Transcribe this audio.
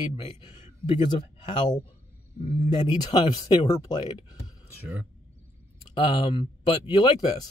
Me because of how many times they were played. Sure. But you like this.